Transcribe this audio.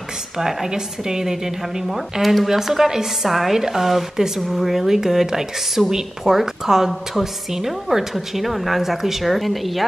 But I guess today they didn't have any more. And we also got a side of this really good like sweet pork called tocino or tocino, I'm not exactly sure. And yeah,